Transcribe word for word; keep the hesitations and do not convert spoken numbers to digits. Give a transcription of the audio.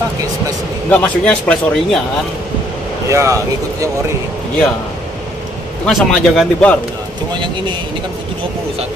Pakai splash ini. Enggak, maksudnya splash orinya kan. Ya, ngikut yang ori. Iya. Itu kan sama aja ganti baru. Nah, cuma yang ini, ini kan butuh dua puluh satu.